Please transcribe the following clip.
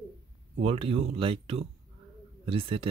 Would you like to reset?